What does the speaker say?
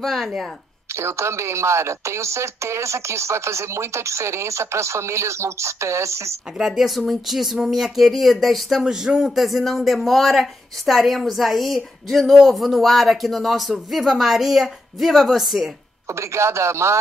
Vânia. Eu também, Mara. Tenho certeza que isso vai fazer muita diferença para as famílias multiespécies. Agradeço muitíssimo, minha querida. Estamos juntas e não demora. Estaremos aí de novo no ar aqui no nosso Viva Maria, Viva Você. Obrigada, Mara.